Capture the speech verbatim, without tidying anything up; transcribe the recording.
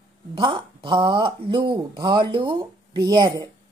భ భాలు, భాలు బియర్.